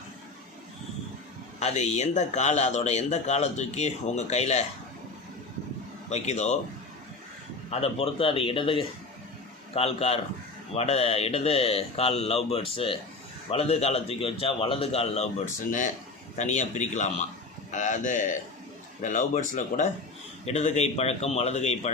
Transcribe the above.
அது எந்த காலை, அதோட எந்த காலை தூக்கி உங்கள் கையில் வைக்குதோ அதை பொறுத்து அது இடது கால்கார் இடது கால் லவ் பேர்ட்ஸு, வலது காலை தூக்கி வச்சா வலது கால் லவ் பேர்ட்ஸுன்னு தனியாக பிரிக்கலாமா. அதாவது இந்த லவ் பேர்ட்ஸில் கூட இடது கை பழக்கம் வலது கை பழக்கம்.